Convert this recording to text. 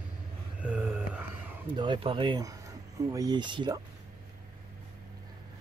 De réparer, vous voyez ici là.